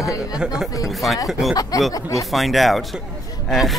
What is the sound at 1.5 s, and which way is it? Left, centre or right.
Speech, left.